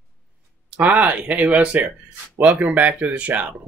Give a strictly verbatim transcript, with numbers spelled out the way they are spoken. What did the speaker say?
Hi, hey, Russ here. Welcome back to the shop.